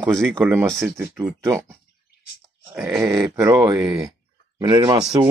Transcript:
Così con le massette e tutto, però me ne è rimasto